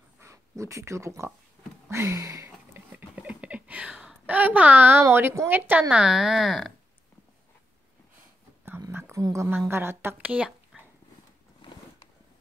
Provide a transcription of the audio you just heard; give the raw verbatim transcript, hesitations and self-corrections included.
무지 주루가. 여기 봐, 머리 꿍했잖아. 엄마 궁금한 걸 어떡해요?